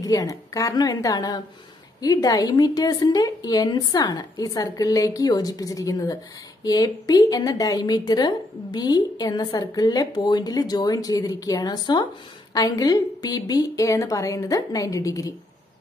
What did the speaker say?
ഡിഗ്രിയാണ്. കാരണം എന്താണ്? ഈ ഡയമീറ്റേഴ്സിന്റെ എൻസ് ആണ് ഈ സർക്കിളിലേക്ക് യോജിപ്പിച്ചിരിക്കുന്നത്. AP എന്ന ഡയമീറ്റർ ബി എന്ന സർക്കിളിലെ പോയിന്റിൽ ജോയിൻ ചെയ്തിരിക്കുകയാണ്. So angle PBA എന്ന് പറയുന്നത് 90 ഡിഗ്രി.